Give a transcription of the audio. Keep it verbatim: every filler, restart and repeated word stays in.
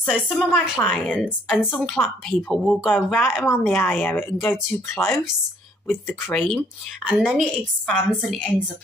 So some of my clients and some people will go right around the eye area and go too close with the cream, and then it expands and it ends up